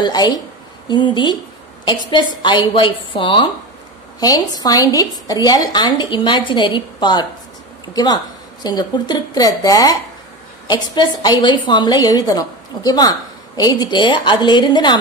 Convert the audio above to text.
I in the x plus iy form. Hence find its real and imaginary parts. ஓகேவா? So இங்க கொடுத்திருக்கிறத x plus iy ஃபார்ம்ல எழுதணும். ஓகேவா? எழுதிட்டு அதுல இருந்து நாம